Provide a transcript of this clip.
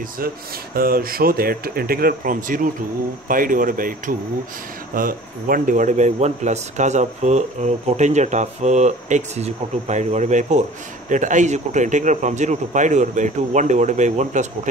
Is show that integral from 0 to pi divided by 2 1 divided by 1 plus cos of cotangent of x is equal to pi divided by 4. That I is equal to integral from 0 to pi divided by 2 1 divided by 1 plus cotangent.